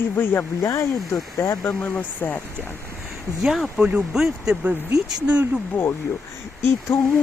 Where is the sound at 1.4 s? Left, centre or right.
Left.